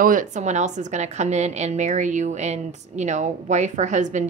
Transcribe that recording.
That someone else is going to come in and marry you and, you know, wife or husband.